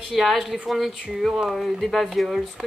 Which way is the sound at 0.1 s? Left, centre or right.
Centre.